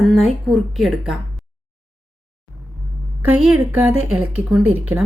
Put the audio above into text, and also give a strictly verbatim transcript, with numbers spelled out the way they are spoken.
നന്നായി കുറുക്കിയെടുക്കാം. കൈയെടുക്കാതെ ഇളക്കിക്കൊണ്ടിരിക്കണം.